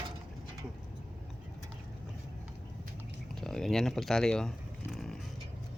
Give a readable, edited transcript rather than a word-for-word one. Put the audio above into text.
So, ganyan ang pagtali oh.